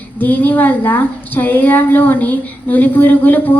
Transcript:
దీనివల్ల శరీరంలోని నులిపురుగులు.